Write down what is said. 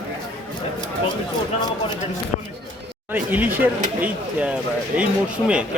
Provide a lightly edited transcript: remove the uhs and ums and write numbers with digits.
কম বেশি ওঠানামা করে। মানে ইলিশের এই মরশুমে।